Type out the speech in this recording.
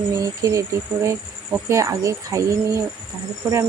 মেয়েকে রেডি করে ওকে আগে খাইয়ে নিয়ে তারপরে আমি।